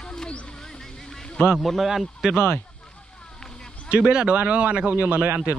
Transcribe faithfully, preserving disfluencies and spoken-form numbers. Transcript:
Vâng, một nơi ăn tuyệt vời. Chưa biết là đồ ăn có ngon hay không nhưng mà nơi ăn tuyệt vời.